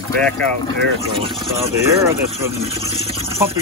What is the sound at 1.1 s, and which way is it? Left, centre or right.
Speech, centre.